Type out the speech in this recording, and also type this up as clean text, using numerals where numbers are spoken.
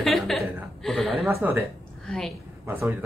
みたいなことがありますので、はい。まあそういった。